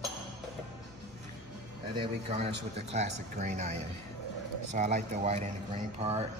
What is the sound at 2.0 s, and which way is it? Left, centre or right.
Speech, centre.